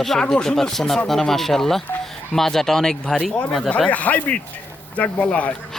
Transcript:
দর্শক দেখতে পাচ্ছেন আপনারা, মাশাআল্লাহ মাজাটা অনেক ভারী, মাজাটা হাইব্রিড যাক বলা হয়।